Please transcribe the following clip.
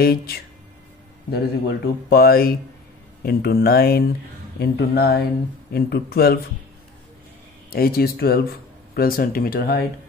H, that is equal to pi into 9 into 9 into 12. H is 12 centimeter height.